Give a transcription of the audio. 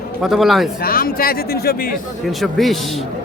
কত বলা হয়েছে? দাম চাইছে 320। 320।